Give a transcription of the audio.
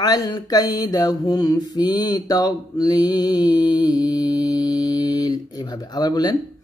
কাইদাহুম ফি তাদলিল, এইভাবে আবার বলেন।